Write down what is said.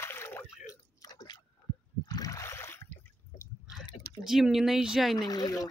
Дим, не наезжай на нее.